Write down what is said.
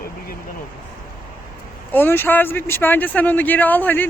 Öbür gemiden oldu. Onun şarjı bitmiş. Bence sen onu geri al Halil.